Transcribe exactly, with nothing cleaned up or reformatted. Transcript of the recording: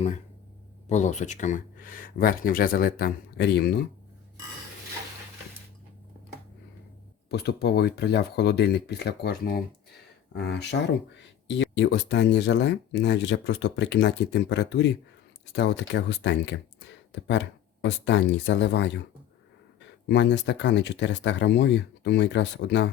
Полосочками. Верхня вже залита рівно. Поступово відправляв в холодильник після кожного а, шару. І, і останнє желе, навіть вже просто при кімнатній температурі, стало таке густеньке. Тепер останній заливаю. У мене стакани чотириста грамові, тому якраз одна.